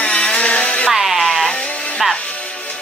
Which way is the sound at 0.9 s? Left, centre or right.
Centre.